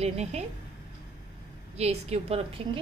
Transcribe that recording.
लेने हैं, ये इसके ऊपर रखेंगे।